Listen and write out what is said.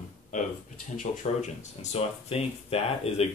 of potential Trojans. And so I think that is a